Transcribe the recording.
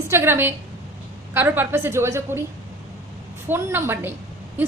ইনস্টাগ্রামে কারোর পারপাসে যোগাযোগ করি, ফোন নাম্বার নেই।